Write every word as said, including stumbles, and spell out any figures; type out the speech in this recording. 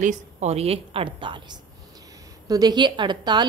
और ये अड़तालीस। तो देखिए अड़तालीस।